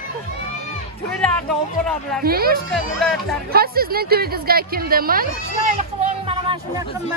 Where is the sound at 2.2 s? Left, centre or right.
Right.